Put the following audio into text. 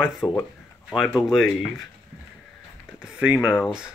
I believe that the females